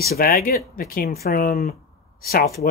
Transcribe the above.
Piece of agate that came from southwest.